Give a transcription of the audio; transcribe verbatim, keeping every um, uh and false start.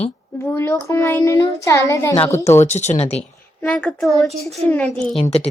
భూలోకమైనను చాలదని నాకు తోచుచున్నది. నాకు తోచుచున్నది. ఇంతటి.